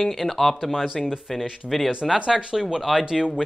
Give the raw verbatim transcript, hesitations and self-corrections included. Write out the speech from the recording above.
And optimizing the finished videos. And that's actually what I do with